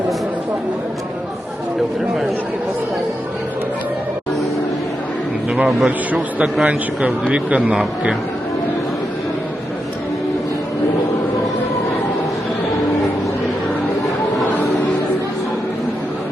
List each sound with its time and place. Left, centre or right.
5.6 s speech: centre
6.7 s speech: centre